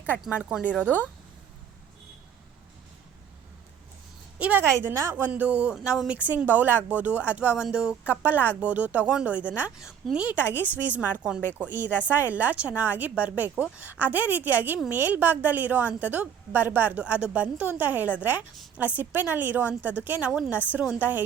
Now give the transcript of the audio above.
Cut ಮಾಡ್ಕೊಂಡಿರೋದು. ಇವಾಗ ಇದನ್ನು ಒಂದು ನಾವು ಮಿಕ್ಸಿಂಗ್ ಬೌಲ್ ಆಗ್ಬೋದು ಅಥವಾ ಒಂದು ಕಪ್ಪಲ್ಲಿ ಆಗ್ಬೋದು ತೊಗೊಂಡು ಇದನ್ನು ನೀಟಾಗಿ ಸ್ವೀಸ್ ಮಾಡ್ಕೊಳ್ಬೇಕು. ಈ ರಸ ಎಲ್ಲ ಚೆನ್ನಾಗಿ ಬರಬೇಕು. ಅದೇ ರೀತಿಯಾಗಿ ಮೇಲ್ಭಾಗದಲ್ಲಿ ಇರೋ ಅಂಥದ್ದು ಬರಬಾರ್ದು. ಅದು ಬಂತು ಅಂತ ಹೇಳಿದ್ರೆ ಆ ಸಿಪ್ಪೆನಲ್ಲಿ ಇರೋ ಅಂಥದ್ದಕ್ಕೆ ನಾವು ನಸರು ಅಂತ.